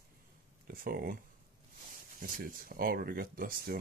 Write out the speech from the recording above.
The phone. You see it's already got dusty on.